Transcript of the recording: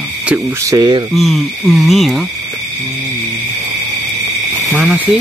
Diusir. Ini ya. Mana sih?